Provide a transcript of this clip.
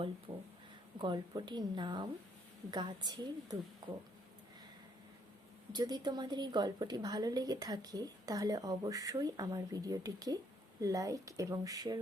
গল্পটির নাম গাছের দুঃখ। যদি তোমাদের এই গল্পটি ভালো লেগে থাকে, তাহলে অবশ্যই আমার ভিডিওটিকে লাইক এবং শেয়ার।